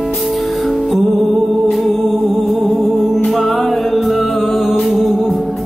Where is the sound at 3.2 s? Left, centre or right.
Centre.